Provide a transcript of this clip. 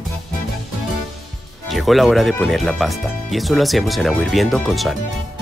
Llegó la hora de poner la pasta y esto lo hacemos en agua hirviendo con sal.